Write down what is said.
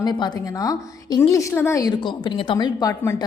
பார்த்தீங்கன்னா இங்கிலீஷில் தான் இருக்கும். இப்போ நீங்கள் தமிழ் டிபார்ட்மெண்ட்.